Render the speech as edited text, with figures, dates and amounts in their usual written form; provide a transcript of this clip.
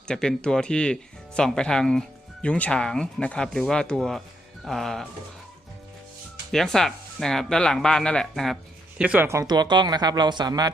จะเป็นตัวที่ส่องไปทางยุ้งฉางนะครับ หรือว่าตัว เลี้ยงสัตว์นะครับด้านหลังบ้านนั่นแหละนะครับ ที่ส่วนของตัวกล้องนะครับ เราสามารถ